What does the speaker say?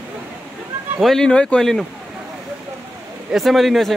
कोही लिनु है, कोही लिनु, यसैमा लिनु, यसै।